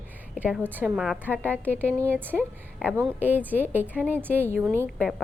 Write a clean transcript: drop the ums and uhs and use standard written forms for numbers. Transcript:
এটার হচ্ছে মাথাটা কেটে নিয়েছে। এবং এই যে এখানে যে ইউনিক ব্যাপার।